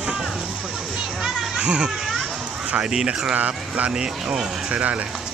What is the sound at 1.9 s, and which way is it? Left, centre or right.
A child's voice, centre.